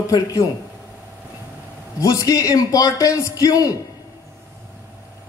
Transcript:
फिर क्यों उसकी इंपॉर्टेंस क्यों?